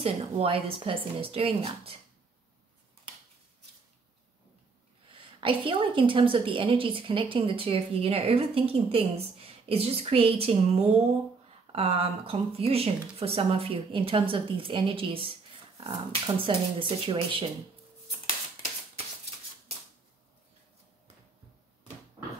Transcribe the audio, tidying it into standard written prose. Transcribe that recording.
Why this person is doing that. I feel like in terms of the energies connecting the two of you, you know, overthinking things is just creating more confusion for some of you in terms of these energies concerning the situation.